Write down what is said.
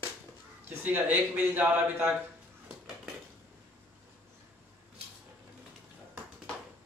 किसी का एक भी नहीं जा रहा अभी तक।